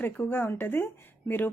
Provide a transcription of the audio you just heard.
ఎక్కువగా ఉంటుంది. మీరు.